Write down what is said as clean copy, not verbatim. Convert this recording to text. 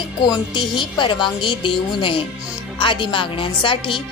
कोणतीही परवानगी देऊ नये आदी मागण्यांसाठी.